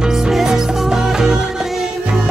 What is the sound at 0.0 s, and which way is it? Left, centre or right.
Music, centre.